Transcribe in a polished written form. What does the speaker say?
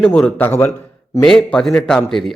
இன்னும் ஒரு தகவல், மே 18ஆம் தேதி.